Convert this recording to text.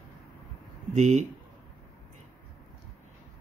The